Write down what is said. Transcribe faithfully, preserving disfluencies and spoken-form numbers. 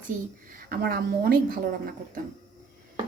আমার আম্মু অনেক ভালো রান্না করতেন।